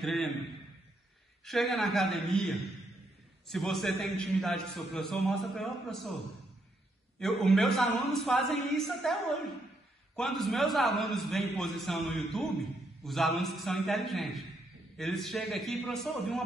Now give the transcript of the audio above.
Treino. Chega na academia, se você tem intimidade com o seu professor, mostra para ele: ô professor, os meus alunos fazem isso até hoje. Quando os meus alunos veem posição no YouTube, os alunos que são inteligentes, eles chegam aqui: professor, vi uma